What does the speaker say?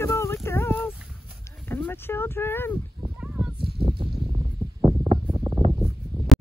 At all the cows and my children.